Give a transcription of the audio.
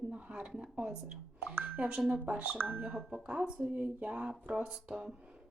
Гарне озеро. Я вже не вперше вам його показую, я просто.